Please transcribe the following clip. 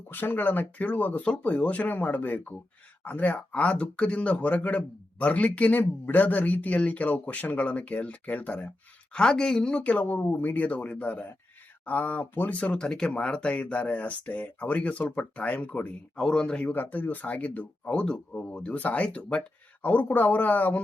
ಕ್ವಶನ್ಗಳನ್ನು ಕೇಳುವಾಗ ಸ್ವಲ್ಪ ಯೋಚನೆ ಮಾಡಬೇಕು. ಅಂದರೆ ಆ ದುಃಖದಿಂದ ಹೊರಗಡೆ ಬರಲಿಕ್ಕೇನೆ ಬಿಡದ ರೀತಿಯಲ್ಲಿ ಕೆಲವು ಕ್ವಶನ್ಗಳನ್ನು ಕೇಳ್ತಾರೆ. ಹಾಗೆ ಇನ್ನೂ ಕೆಲವರು ಮೀಡಿಯಾದವರಿದ್ದಾರೆ, ಆ ಪೊಲೀಸರು ತನಿಖೆ ಮಾಡ್ತಾ ಇದ್ದಾರೆ ಅಷ್ಟೇ, ಅವರಿಗೆ ಸ್ವಲ್ಪ ಟೈಮ್ ಕೊಡಿ. ಅವರು ಅಂದರೆ ಇವಾಗ 10 ದಿವಸ ಆಗಿದ್ದು ಹೌದು, ದಿವಸ ಆಯಿತು, ಬಟ್ ಅವರು ಕೂಡ ಅವರ ಒಂದು.